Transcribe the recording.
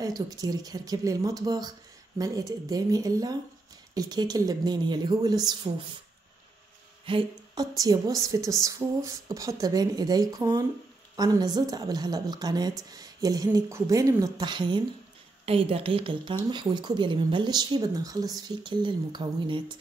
وكتير كركب لي المطبخ، ما لقيت قدامي إلا الكيك اللبناني يلي هو الصفوف. هي أطيب وصفة الصفوف بحطها بين إيديكم، وأنا منزلتها قبل هلأ بالقناة، يلي هن كوبين من الطحين أي دقيق القمح، والكوب يلي بنبلش فيه بدنا نخلص فيه كل المكونات.